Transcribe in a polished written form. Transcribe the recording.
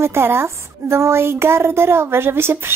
Teraz do mojej garderoby, żeby się